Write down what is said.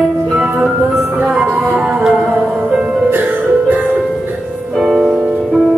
Pe-am păstrat.